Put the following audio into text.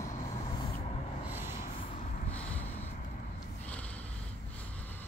(no speech)